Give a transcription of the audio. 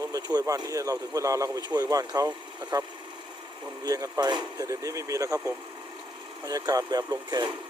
นู้นไปช่วยบ้านนี้เราถึงเวลาเราก็ไปช่วยบ้านเขานะครับ วนเวียนกันไปแต่เดี๋ยวนี้ไม่มีแล้วครับผม บรรยากาศแบบลงแขก